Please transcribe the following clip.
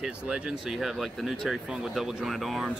Hits Legends. So you have like the new Terry Funk with double jointed arms.